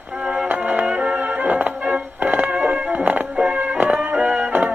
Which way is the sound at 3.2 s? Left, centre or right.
Centre.